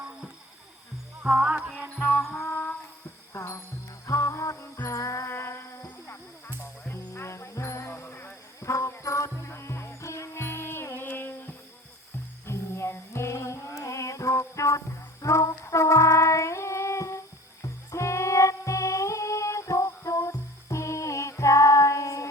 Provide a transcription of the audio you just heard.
ขอเทียนน้อง ต้องทดแทน เทียนนี้ ถูกจุด ที่นี่ เทียนนี้ ถูกจุดลุกสวย เทียนนี้ ถูกจุดที่ใจ